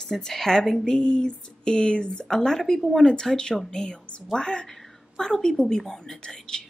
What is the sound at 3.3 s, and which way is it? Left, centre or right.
Speech, centre.